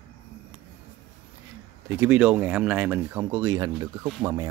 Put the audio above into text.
Thì cái video ngày hôm nay mình không có ghi hình được cái khúc mà mèo.